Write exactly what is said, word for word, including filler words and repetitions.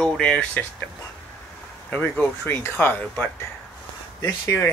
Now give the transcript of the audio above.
Old air system. Here we go between car, but this here.